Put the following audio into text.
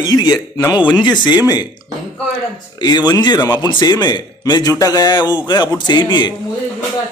ನಮ್ಮ ಒಂಜೆ सेम है। ये ಒಂಜೆ ನಮ್ಮ अपन सेम है। मैं झूठा गया वो गया, अपन सेम ही है। मुझे झूठा।